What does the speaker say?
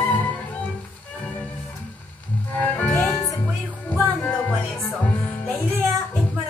¿Ok? Se puede ir jugando con eso. La idea es